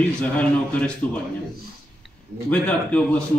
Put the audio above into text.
Загального користування. Видатки обласного.